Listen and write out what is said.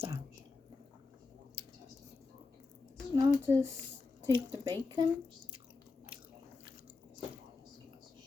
Now just take the bacon.